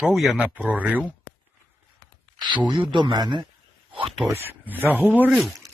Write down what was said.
Я на прорив, чую, до мене хтось заговорив.